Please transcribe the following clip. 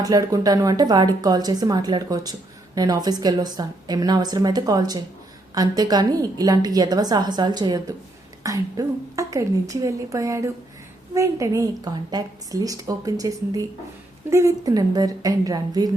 మాట్లాడుకుంటాను అంటే వాడికి కాల్ చేసి మాట్లాడుకోవచ్చు. నేను ఆఫీస్కి వెళ్ళొస్తాను, ఏమైనా అవసరమైతే కాల్ చేయి, అంతేకాని ఇలాంటి ఎదవ సాహసాలు చేయొద్దు అంటూ అక్కడి నుంచి వెళ్ళిపోయాడు. వెంటనే contacts list open చేసింది. Divit number and Ranveer.